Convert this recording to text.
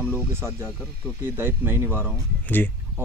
हम लोगों के साथ जाकर, क्योंकि दायित्व मैं ही निभा रहा हूँ। जी।